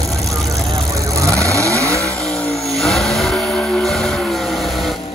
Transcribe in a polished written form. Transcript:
We got a halfway to run.